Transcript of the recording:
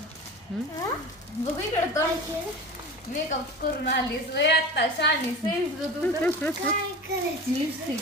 बघू इकडं तो मेकअप करून आलीस वय आता शानी सेन्स ग तू तर. काय करायचं? लिपस्टिक.